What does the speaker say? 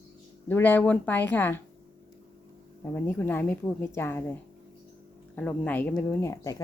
ดูแลวนไปค่ะ แต่วันนี้คุณนายไม่พูดไม่จาเลย อารมณ์ไหนก็ไม่รู้เนี่ยแต่ก็